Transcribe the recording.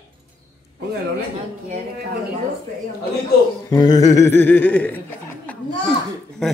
Póngale los lentes. No quiere cambiar. Alito. No.